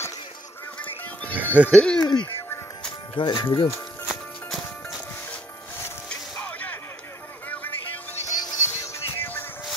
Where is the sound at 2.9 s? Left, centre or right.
Left.